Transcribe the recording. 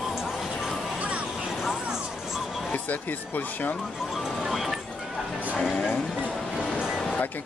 He set his position and I can.